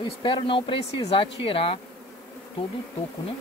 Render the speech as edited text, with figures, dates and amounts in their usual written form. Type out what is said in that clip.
Eu espero não precisar tirar todo o toco, né?